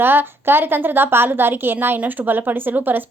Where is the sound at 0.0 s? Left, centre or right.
Right.